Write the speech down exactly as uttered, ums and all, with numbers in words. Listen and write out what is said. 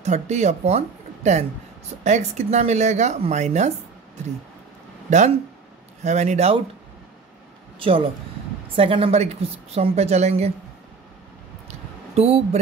thirty upon ten. So x कितना मिलेगा? Minus three. Done. Have any doubt? चलो second number की सम पे चलेंगे। टू।